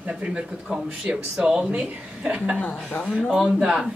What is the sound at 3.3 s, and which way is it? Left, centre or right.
Speech, centre.